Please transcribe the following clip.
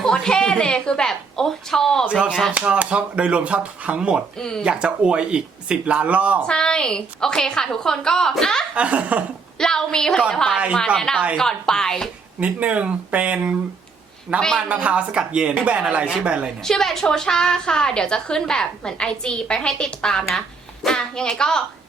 โคตรเท่เลยคือแบบ โอ้ชอบอะไร ชอบชอบ เงี้ย ชอบชอบโดยรวมชอบทั้งหมด อืม อยากจะอวยอีก 10 ล้านรอบ ใช่ โอเคค่ะทุกคนก็อ่ะเรามีผลิตภัณฑ์มาแนะนำก่อนไป นิดนึงเป็นน้ำมันมะพร้าวสกัดเย็นชื่อแบรนด์อะไรชื่อแบรนด์อะไรเนี่ย ชื่อแบรนด์โชชาค่ะ เดี๋ยวจะขึ้นแบบเหมือน IG ไปให้ติดตามนะ อ่ะ ยังไงก็